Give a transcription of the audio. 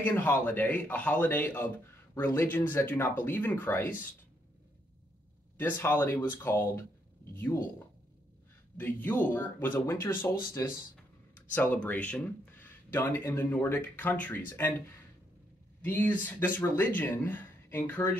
Pagan holiday, a holiday of religions that do not believe in Christ. This holiday was called Yule. The Yule was a winter solstice celebration done in the Nordic countries. And this religion encouraged